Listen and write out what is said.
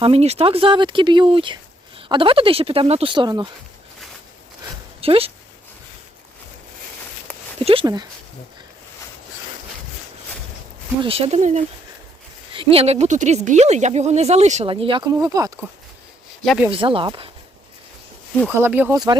А мені ж так завидки б'ють. А давай туди ще підемо на ту сторону. Чуєш? Ти чуєш мене? Може, ще один йдемо? Ні, ну якби тут ріс білий, я б його не залишила ні в якому випадку. Я б його взяла б, нюхала б його, зварила.